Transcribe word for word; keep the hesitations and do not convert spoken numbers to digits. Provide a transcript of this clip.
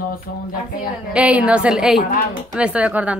No son de aquellas que Ey, no se, ey, me estoy acordando.